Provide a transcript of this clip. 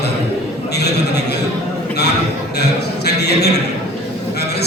நீங்களும் வந்துட்டீங்கள். நான் இந்த சட்டியை கேட்டேன்.